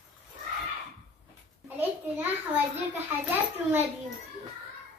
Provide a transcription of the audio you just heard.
عليك حورجيكم حاجات وما.